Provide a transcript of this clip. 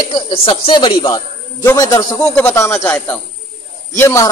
एक सबसे बड़ी बात जो मैं दर्शकों को बताना चाहता हूँ, ये।